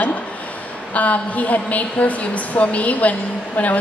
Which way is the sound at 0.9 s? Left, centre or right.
Left.